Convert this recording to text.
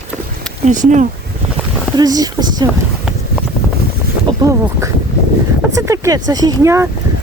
Я зняв. Друзі, ось поплавок. А це таке, це фігня.